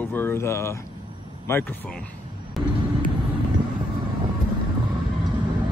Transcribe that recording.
Over the microphone.